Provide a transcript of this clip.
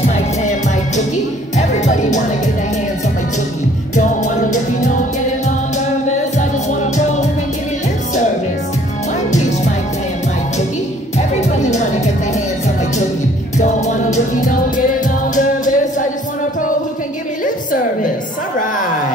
My clam, my cookie. Everybody wanna get their hands on my cookie. Don't wanna rookie, no getting all nervous. I just want a pro who can give me lip service. My peach, my clam, my cookie. Everybody wanna get their hands on my cookie. Don't want a rookie, no getting all nervous. I just want a pro who can give me lip service. All right.